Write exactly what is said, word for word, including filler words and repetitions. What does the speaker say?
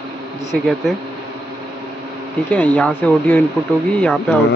जिसे कहते हैं, ठीक है। यहाँ से ऑडियो इनपुट होगी, यहाँ पे आउट।